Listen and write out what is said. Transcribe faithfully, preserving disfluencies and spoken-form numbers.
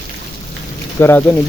ઘરા છે ને.